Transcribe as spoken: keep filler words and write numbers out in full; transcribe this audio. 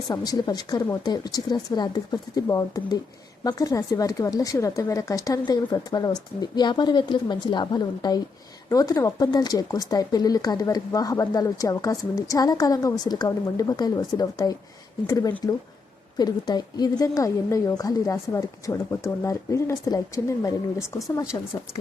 సమస్యలు పరిష్కారం అవుతాయి. వృశ్చిక రాశి వారి ఆర్థిక పరిస్థితి బాగుంటుంది. మకర రాశి వారికి వరలక్ష్మి వ్రతం వేళ కష్టానికి తగిన ప్రతిఫలం వస్తుంది. వ్యాపారవేత్తలకు మంచి లాభాలు ఉంటాయి. నూతన ఒప్పందాలు చేకూరుస్తాయి. పెళ్లిళ్ళు కాని వారికి వివాహ బంధాలు వచ్చే అవకాశం ఉంది. చాలా కాలంగా వసూలు కావని మొండి బకాయిలు వసూలు అవుతాయి. ఇంక్రిమెంట్లు పెరుగుతాయి. ఈ విధంగా ఎన్నో యోగాలు ఈ రాశి వారికి చూడబోతూ ఉన్నారు. వీడియో నచ్చితే లైక్ చేయండి. మరిన్ని వీడియోస్ కోసం మా ఛానల్ సబ్స్క్రైబ్.